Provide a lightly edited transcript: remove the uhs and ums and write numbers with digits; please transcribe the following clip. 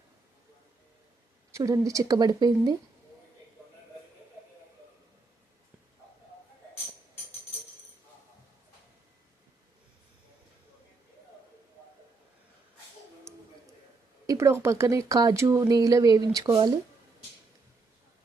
చూడండి, చిక్కబడిపోయింది. ఇప్పుడు ఒక పక్కనే కాజు నెయ్యిలో వేయించుకోవాలి.